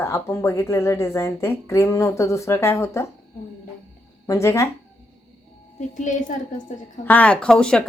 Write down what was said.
आपण बघितलेलं डिझाईन ते क्रीम नव्हतं, दुसरं काय होतं? म्हणजे काय? ते क्ले सारखं असतं ते खाऊ. हां, खाऊ.